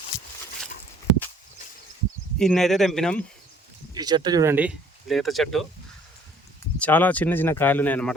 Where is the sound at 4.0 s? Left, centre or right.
Centre.